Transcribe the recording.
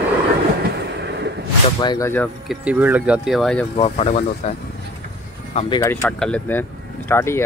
सब भाई गजब, कितनी भीड़ लग जाती है भाई जब फाटक बंद होता है। हम भी गाड़ी स्टार्ट कर लेते हैं, स्टार्ट ही है।